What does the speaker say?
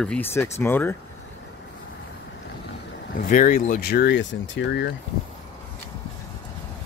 V6 motor. Very luxurious interior.